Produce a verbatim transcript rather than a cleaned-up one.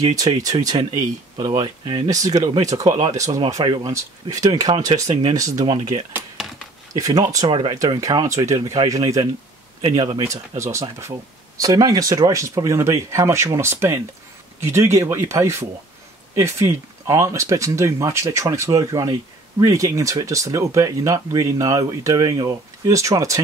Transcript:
U T two ten E, by the way. And this is a good little meter. I quite like this one, one of my favourite ones. If you're doing current testing, then this is the one to get. If you're not so worried about doing currents or you do them occasionally, then any other meter, as I was saying before. So your main consideration is probably gonna be how much you wanna spend. You do get what you pay for. If you aren't expecting to do much electronics work, you're only really getting into it just a little bit, you don't really know what you're doing, or you're just trying to